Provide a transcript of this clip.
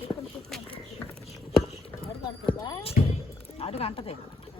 అడుగు అంటది.